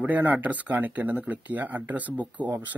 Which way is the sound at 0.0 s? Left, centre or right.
Right.